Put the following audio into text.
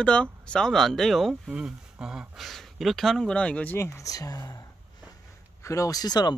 싸우면 안 돼요. 이렇게 하는구나 이거지. 자, 그러고 시선.